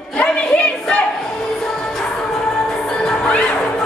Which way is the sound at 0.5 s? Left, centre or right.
Centre.